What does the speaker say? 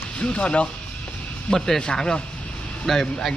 Giữ thần không? Bật đèn sáng rồi. Đây anh.